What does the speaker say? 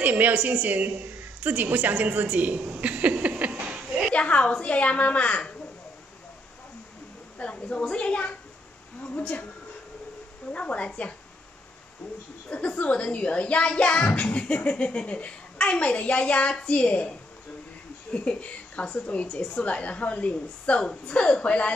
己没有信心，自己不相信自己。大家好，我是丫丫妈妈。对了，你说我是丫丫。我不讲。那我来讲。这个是我的女儿丫丫，爱美的丫丫姐。考试终于结束了，然后领手册回来。